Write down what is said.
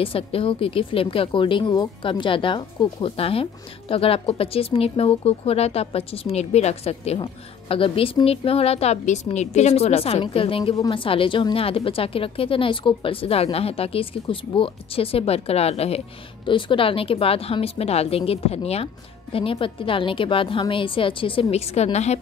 सकते हो, क्योंकि फ्लेम के अकॉर्डिंग वो कम ज़्यादा कुक होता है। तो अगर आपको 25 मिनट में वो कुक हो रहा है तो आप 25 मिनट भी रख सकते हो। अगर 20 मिनट में हो रहा है तो आप 20 मिनट भी इसको रख सकते हो। कर देंगे वो मसाले जो हमने आधे बचा के रखे थे ना, इसको ऊपर से डालना है ताकि इसकी खुशबू अच्छे से बरकरार रहे। तो इसको डालने के बाद हम इसमें डाल देंगे धनिया। धनिया पत्ती डालने के बाद हमें इसे अच्छे से मिक्स करना है।